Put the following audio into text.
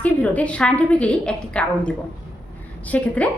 আজকের ভিডিওতে সায়েন্টিফিক্যালি একটি কারণ দিব, সেক্ষেত্রে।